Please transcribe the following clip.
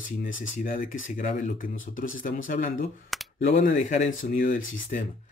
Sin necesidad de que se grabe lo que nosotros estamos hablando, lo van a dejar en sonido del sistema.